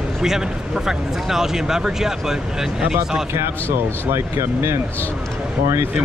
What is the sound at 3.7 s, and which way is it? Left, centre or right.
Speech, right.